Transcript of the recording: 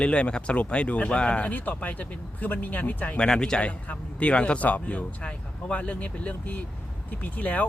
เรื่อยๆไหมครับ สรุปให้ดูว่า อันนี้ต่อไปจะเป็นคือมันมีงานวิจัย เหมือนงานวิจัย ที่กำลังทำอยู่ ที่กำลังทดสอบอยู่ ใช่ครับ เพราะว่าเรื่องนี้เป็นเรื่องที่ปีที่แล้ว